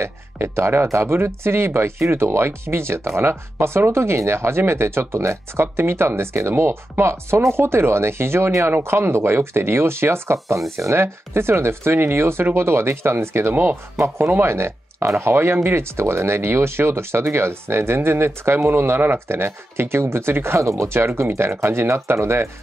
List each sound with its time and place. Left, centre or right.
0.0 s speech: right